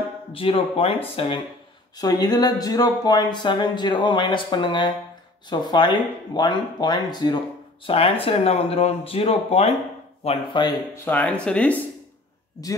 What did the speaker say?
0.7. So இதில் 0.70 minus பண்ணுங்க. So 5 1.0. So answer என்ன வந்துடும்? 0.15. So answer is.